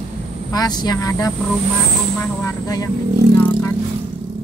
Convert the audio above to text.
Pas yang ada rumah warga yang ditinggalkan.